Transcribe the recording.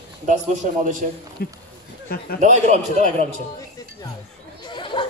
Да, слушаю, молодой человек. Давай громче, давай громче.